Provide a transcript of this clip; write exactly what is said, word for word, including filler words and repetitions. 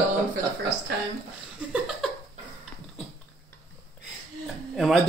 Bone for the first time. Am I